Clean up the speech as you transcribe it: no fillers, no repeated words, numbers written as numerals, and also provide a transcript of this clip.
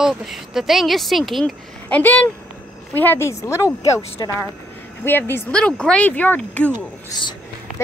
The thing is sinking. And then we have these little ghosts in our... We have these little graveyard ghouls.